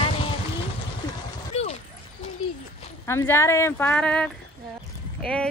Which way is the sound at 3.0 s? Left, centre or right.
Centre.